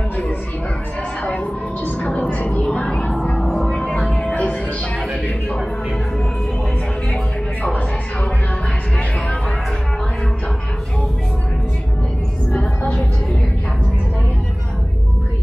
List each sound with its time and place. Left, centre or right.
1.2 s music: left
2.2 s music: left
2.6 s music: left
7.6 s music: left